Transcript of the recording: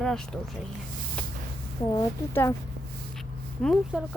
Гараж тоже є. О, тут мусорка.